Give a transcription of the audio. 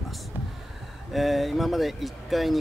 ます。今まで1回2